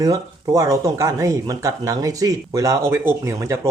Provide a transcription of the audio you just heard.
นื้อ เพราะว่าเราต้องการให้มันกัดหนังให้ซีด เวลาเอาไปอบเนี่ยมันจะกรอบ